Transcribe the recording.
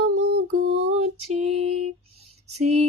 గూర్చి.